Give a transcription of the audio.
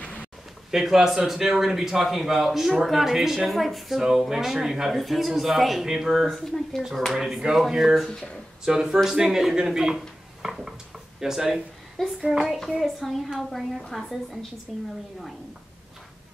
Okay, class, so today we're going to be talking about short notation. Like, so make sure you have your pencils out, your paper, so we're ready to go here. So the first thing that you're going to be... Yes, Eddie? This girl right here is telling you how boring her class is, and she's being really annoying.